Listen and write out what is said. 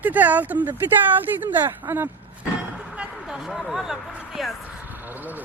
Bir de aldım, bir de aldıydım da anam. Gitmedim de valla kurudu yazık.